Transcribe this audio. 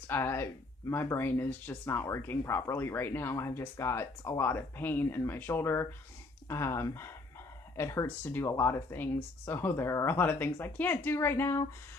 My brain is just not working properly right now. I've just got a lot of pain in my shoulder. It hurts to do a lot of things, so there are a lot of things I can't do right now.